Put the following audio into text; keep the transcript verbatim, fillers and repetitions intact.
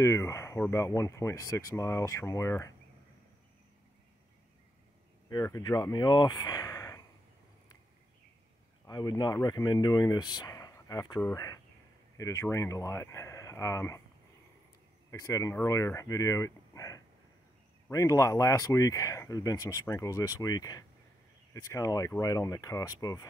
We're about one point six miles from where Erica dropped me off. I would not recommend doing this after it has rained a lot. Um, like I said in an earlier video, it rained a lot last week. There's been some sprinkles this week. It's kinda like right on the cusp of